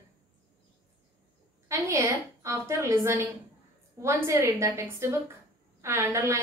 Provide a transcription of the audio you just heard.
And here, after listening, once you read the textbook and underline.